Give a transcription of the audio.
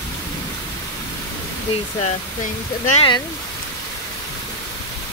These things. And then